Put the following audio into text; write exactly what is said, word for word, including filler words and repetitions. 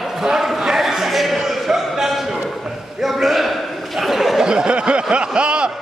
Ja, blöd.